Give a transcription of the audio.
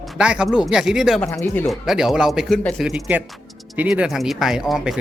ได้ครับลูกเนี่ยทีนี้เดินมาทางนี้สิลูกแล้วเดี๋ยวเราไปขึ้นไปซื้อ ticket ทีนี้เดินทางนี้ไปอ้อมไปซื้อ